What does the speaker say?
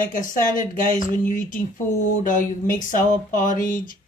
Like a salad, guys, when you're eating food or you make sour porridge.